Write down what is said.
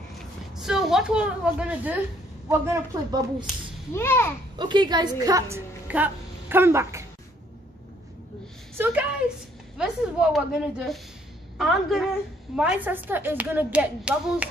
So what we're gonna do, we're gonna play bubbles. Yeah. Okay guys, cut, cut, coming back. So guys, this is what we're gonna do. My sister is gonna get bubbles.